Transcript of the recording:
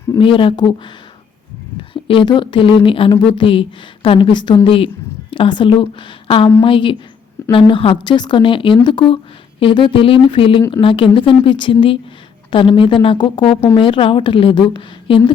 మీరాకు ఏదో తెలియని అనుభూతి కనిపిస్తుంది. అసలు ఆ అమ్మాయి నన్ను హగ్ చేసుకునే ఎందుకు ఏదో తెలియని ఫీలింగ్ నాకు ఎందుకు అనిపించింది? తన మీద నాకు కోపమే రావటం లేదు. ఎందుకు?